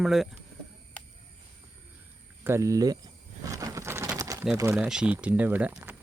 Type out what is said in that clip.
നമ്മൾ കല്ല് ഇതേപോലെ ഷീറ്റിന്റെ ഇവിടെ.